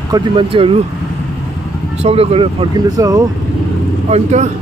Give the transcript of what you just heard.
कति मान्छेहरू सौदा गरेर फर्किँदैछ हो। अन्त।